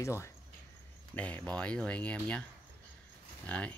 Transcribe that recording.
Rồi, đẻ bói rồi anh em nhé. Đấy.